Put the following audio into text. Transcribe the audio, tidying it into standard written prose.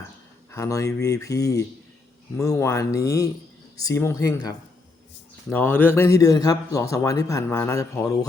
ฮานอย VIP เมื่อวานนี้ซีมงเฮงครับ เนาะเลือกเล่นที่เดินครับ2-3วันที่ผ่านมาน่าจะพอรู้